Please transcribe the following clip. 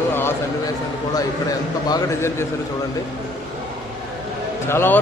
ఆ సన్నివేశాన్ని కూడా ఇక్కడ ఎంత బాగా డిజైన్ చేశారో చూడండి. చాలా.